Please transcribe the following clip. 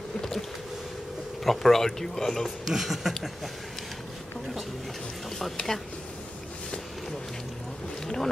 Proper odd you are, love. Vodka. I don't want